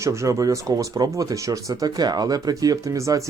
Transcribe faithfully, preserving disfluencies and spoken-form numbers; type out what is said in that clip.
Щоб вже обов'язково спробувати, що ж це таке, але при тій оптимізації.